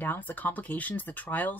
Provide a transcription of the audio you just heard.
Downs, the complications, the trials.